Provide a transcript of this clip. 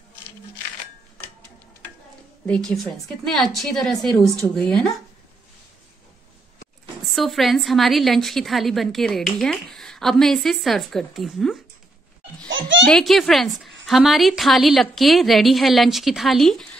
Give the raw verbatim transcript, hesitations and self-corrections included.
देखिए फ्रेंड्स, कितने अच्छी तरह से रोस्ट हो गई है ना। सो फ्रेंड्स, हमारी लंच की थाली बनके रेडी है। अब मैं इसे सर्व करती हूँ। देखिए फ्रेंड्स, हमारी थाली लग के रेडी है, लंच की थाली।